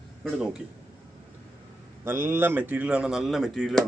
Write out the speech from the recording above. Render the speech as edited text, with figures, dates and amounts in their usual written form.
ഇങ്ങോട്ട് നോക്കി, നല്ല മെറ്റീരിയലാണ്, നല്ല മെറ്റീരിയലാണ്.